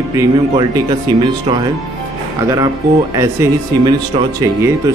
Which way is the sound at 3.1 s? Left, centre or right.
Centre.